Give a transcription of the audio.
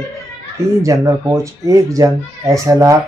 3 general coach, 1 SLR।